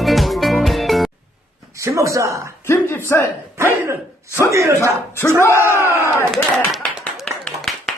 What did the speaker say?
신목사 김집사의 달리는 성경열차 출발! 예.